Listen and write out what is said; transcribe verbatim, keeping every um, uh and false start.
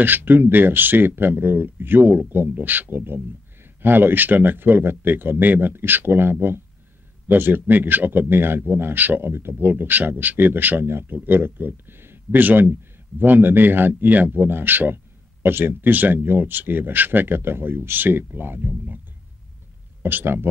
Tündér szépemről jól gondoskodom. Hála Istennek fölvették a német iskolába, de azért mégis akad néhány vonása, amit a boldogságos édesanyjától örökölt. Bizony, van néhány ilyen vonása az én tizennyolc éves fekete hajú szép lányomnak. Aztán van.